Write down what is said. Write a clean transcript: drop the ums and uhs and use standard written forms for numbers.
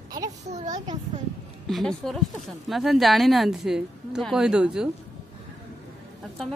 ଏଟା ସୁର ଷ୍ଟେସନ। ଏଟା ସୋର ଷ୍ଟେସନ। ନା, ସେମାନେ ଜାଣିନାହାନ୍ତି, ସେ ତୁ କହିଦଉଛୁ। ଆଉ ତମେ।